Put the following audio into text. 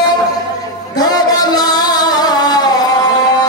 धवला.